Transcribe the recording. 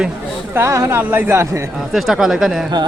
তা এখন আল্লাহ জানে। চেষ্টা করা লাগে, তাই না?